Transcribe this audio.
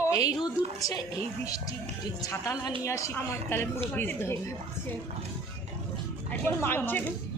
এই রোদ উঠছে, এই বৃষ্টি, যদি ছাতা না নিয়ে আসি তাহলে পুরো ভিজতে হবে। মাংসের।